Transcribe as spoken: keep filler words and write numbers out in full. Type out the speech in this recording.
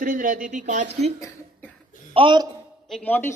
Syringe रहती थी कांच की और एक मोटी।